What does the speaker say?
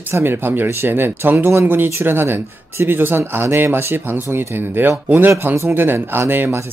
13일 밤 10시에는 정동원 군이 출연하는 TV조선 아내의 맛이 방송이 되는데요. 오늘 방송되는 아내의 맛.